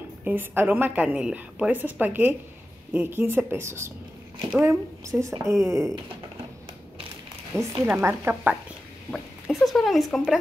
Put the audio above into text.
Es aroma canela. Por estas pagué 15 pesos. Es de la marca Patty. Bueno, esas fueron mis compras.